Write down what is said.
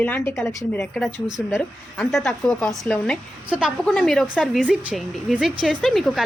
ఇలాంటి కలెక్షన్ మీరు ఎక్కడ చూసుండరు, అంత తక్కువ కాస్ట్లో ఉన్నాయి. సో తప్పకుండా మీరు ఒకసారి విజిట్ చేయండి. విజిట్ చేస్తే మీకు.